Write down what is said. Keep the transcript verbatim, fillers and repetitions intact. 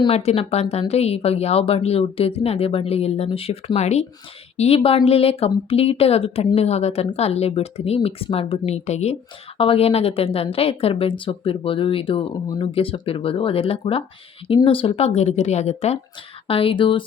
ಮಾಡ್ತೀನಪ್ಪ ಅಂತಂದರೆ, ಇವಾಗ ಯಾವ ಬಾಣಲಿ ಹುರ್ದಿರ್ತೀನಿ ಅದೇ ಬಾಣಲಿಗೆ ಎಲ್ಲನೂ ಶಿಫ್ಟ್ ಮಾಡಿ, ಈ ಬಾಣಲಿಲೇ ಕಂಪ್ಲೀಟಾಗಿ ಅದು ತಣ್ಣಗಾಗೋ ತನಕ ಅಲ್ಲೇ ಬಿಡ್ತೀನಿ, ಮಿಕ್ಸ್ ಮಾಡಿಬಿಟ್ಟು ನೀಟಾಗಿ. ಅವಾಗ ಏನಾಗುತ್ತೆ ಅಂತಂದರೆ, ಕರ್ಬೇವಿನ ಸೊಪ್ಪು ಇರ್ಬೋದು, ಇದು ನುಗ್ಗೆ ಸೊಪ್ಪು ಇರ್ಬೋದು, ಅದೆಲ್ಲ ಕೂಡ ಇನ್ನೂ ಸ್ವಲ್ಪ ಗರಿಗರಿ ಆಗುತ್ತೆ. ಇದು.